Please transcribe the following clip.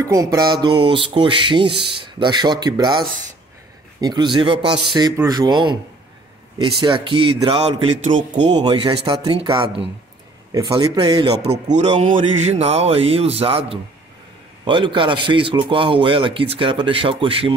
Comprado os coxins da Choque Brás. Inclusive eu passei pro João. Esse aqui hidráulico, ele trocou, mas já está trincado. Eu falei para ele, ó, procura um original aí usado. Olha o cara fez, colocou a arruela aqui, disse que era para deixar o coxim.